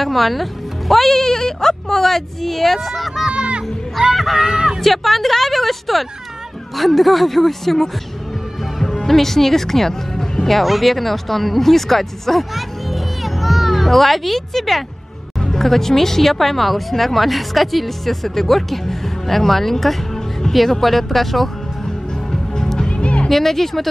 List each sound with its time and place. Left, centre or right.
0.0 s speech: centre
3.3 s speech: right
4.8 s speech: centre
22.6 s music: centre
22.8 s music: left
23.2 s speech: centre